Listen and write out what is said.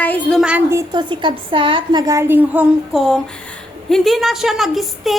Guys, dumaan dito si Kabsat na galing Hong Kong. Hindi na siya nag-stay.